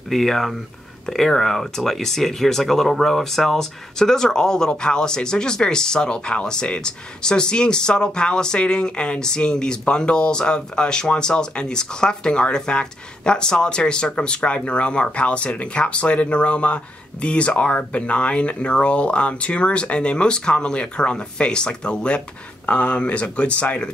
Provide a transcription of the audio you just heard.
The arrow to let you see it. Here's like a little row of cells. So those are all little palisades. They're just very subtle palisades. So seeing subtle palisading and seeing these bundles of Schwann cells and these clefting artifact, that solitary circumscribed neuroma or palisaded encapsulated neuroma, these are benign neural tumors, and they most commonly occur on the face, like the lip is a good site, or the